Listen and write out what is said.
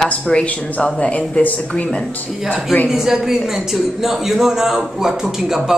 Aspirations are there in this agreement? Yeah, in this agreement, now, you know, now we are talking about.